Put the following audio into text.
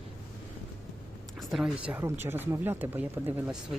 Стараюся громче розмовляти, бо я подивилась свої.